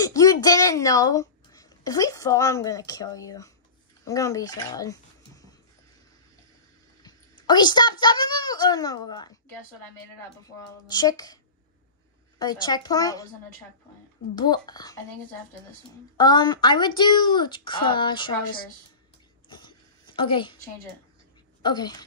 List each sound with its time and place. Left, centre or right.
0.0 s speech: centre
7.0 s a woman's voice: centre
10.4 s speech: centre
12.4 s speech: centre
14.3 s speech: centre
16.2 s speech: centre
20.2 s speech: centre
21.6 s speech: centre